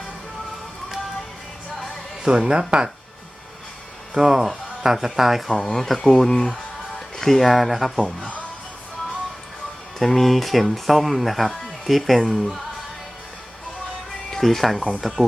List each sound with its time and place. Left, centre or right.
2.2 s speech: right
4.1 s speech: centre
5.5 s speech: centre
7.2 s speech: centre
10.0 s speech: centre
14.3 s speech: centre